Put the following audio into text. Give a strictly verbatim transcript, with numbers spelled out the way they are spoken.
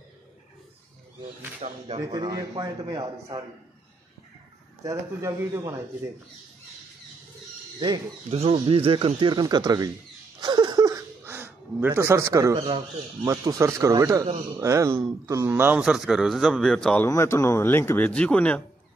ये तेरी एक पॉइंट में आ रही सारी। तेरे तुझे वीडियो बनाई थी, देख देख। देखो बीज एक तीर कन कतरा गई। बेटा सर्च करो, मत तू सर्च करो बेटा, है तो नाम सर्च करो जब चालू मैं तो लिंक भेजी को।